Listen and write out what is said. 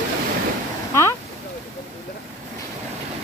Ha?